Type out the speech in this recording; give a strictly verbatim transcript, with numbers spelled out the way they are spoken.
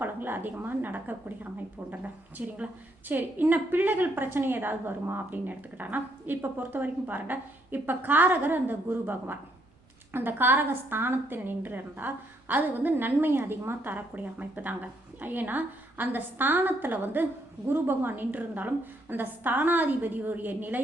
பலன்கள் அதிகமாக நடக்கக்கூடிய அமைப்பு உண்டுங்க. சரிங்களா? சரி, இன்னும் பிள்ளைகள் பிரச்சனை ஏதாவது வருமா அப்படின்னு எடுத்துக்கிட்டாங்கன்னா, இப்போ பொறுத்த வரைக்கும் பாருங்கள், இப்போ காரகர் அந்த குரு பகவான் அந்த காரக ஸ்தானத்தில் நின்று இருந்தால் அது வந்து நன்மை அதிகமாக தரக்கூடிய அமைப்பு தாங்க. ஏன்னா அந்த ஸ்தானத்தில் வந்து குரு பகவான் நின்றிருந்தாலும் அந்த ஸ்தானாதிபதியுடைய நிலை.